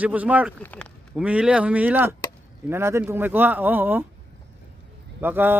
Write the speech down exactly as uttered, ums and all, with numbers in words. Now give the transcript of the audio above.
Si Boss Mark. Humihila, humihila. Tingnan natin kung may kuha. Oo, oh, oh. Baka.